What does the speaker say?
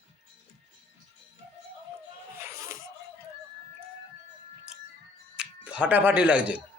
ফাটাফাটি লাগছে।